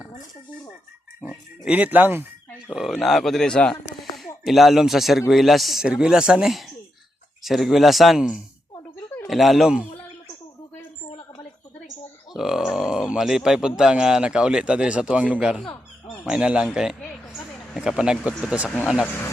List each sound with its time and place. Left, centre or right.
1.7 s speech: right
2.6 s speech: centre
12.3 s speech: centre
19.0 s speech: left